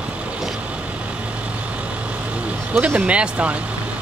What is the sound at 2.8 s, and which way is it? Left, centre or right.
Speech, right.